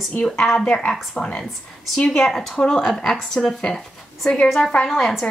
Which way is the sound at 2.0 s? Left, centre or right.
Centre.